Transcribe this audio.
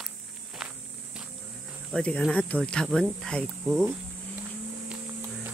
어디 가나 돌탑은 다 있고.